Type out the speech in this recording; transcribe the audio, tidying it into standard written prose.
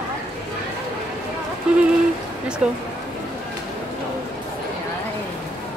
Let's go.